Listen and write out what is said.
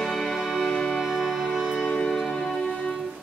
(no speech)